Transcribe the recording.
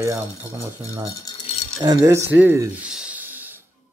I am Pokemon 9. And this is.